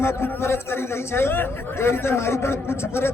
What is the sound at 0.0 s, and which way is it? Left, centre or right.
A man's voice, left.